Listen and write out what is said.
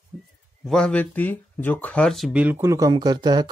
वह व्यक्ति जो खर्च बिल्कुल कम करता है।